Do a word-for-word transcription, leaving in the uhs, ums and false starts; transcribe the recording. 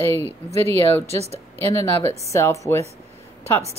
a video just in and of itself with top